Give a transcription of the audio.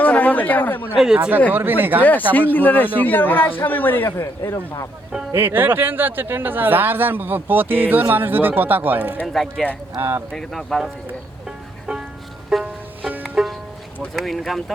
আচ্ছা, ধরবি নি, গানটা সিং দিল রে, সিং দিল। স্বামী মরে গেছে এরকম ভাব। ট্রেন যাচ্ছে, ট্রেনটা যাবে। যার যার প্রতিজন মানুষ যদি কথা কয়। আর তোমাকে ভালো। ইনকাম তো।